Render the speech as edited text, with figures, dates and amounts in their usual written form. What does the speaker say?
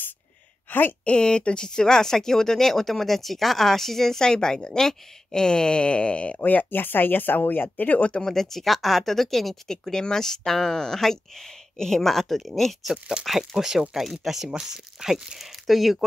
はい。実は先ほどね、お友達が、自然栽培のね、野菜屋さんをやってるお友達が、届けに来てくれました。はい。まあ、後でね、ちょっと、はい、ご紹介いたします。はい。というこ